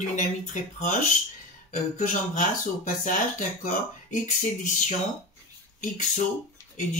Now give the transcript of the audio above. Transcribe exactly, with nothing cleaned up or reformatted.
D'une amie très proche, euh, que j'embrasse au passage, d'accord, X édition, X O édition.